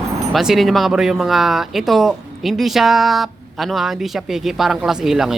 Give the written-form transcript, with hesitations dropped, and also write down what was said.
Pansinin niyo mga bro yung mga ito, hindi siya ano ha, hindi siya piki, parang class A lang.